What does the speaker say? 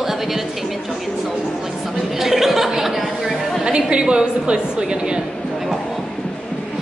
Ever get a Taemin Jeongin song like subunit? I think Pretty Boy was the closest we're gonna get. I want more.